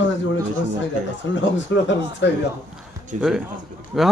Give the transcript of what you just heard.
원래 저런 스타일이야. 다 설렁설렁하는 스타일이야. 왜?